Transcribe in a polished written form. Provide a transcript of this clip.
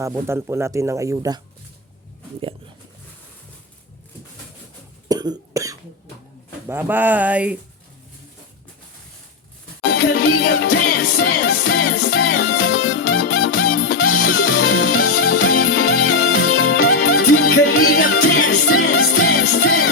Abutan po natin ng ayuda. Yan. Bye-bye! Kalingap dance, dance, dance, dance. Team Kalingap dance, dance, dance, dance.